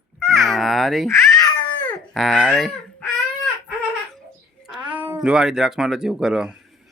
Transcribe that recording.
હારી હારી, જો આરી દ્રાક્ષ માટે જેવું કરો.